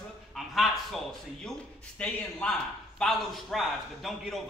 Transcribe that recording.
I'm hot sauce, and you stay in line. Follow strides, but don't get over.